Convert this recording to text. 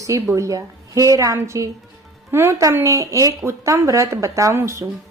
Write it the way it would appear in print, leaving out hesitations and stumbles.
બોલ્યા, હે રામજી, હું તમને એક ઉત્તમ વ્રત બતાવું છું.